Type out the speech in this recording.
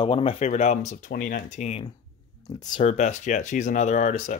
One of my favorite albums of 2019. It's her best yet. She's another artist that